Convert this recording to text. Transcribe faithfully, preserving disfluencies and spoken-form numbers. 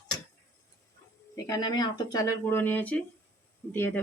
এখানে আমি আতপ চালের গুঁড়ো নিয়েছি, দিয়ে দেব।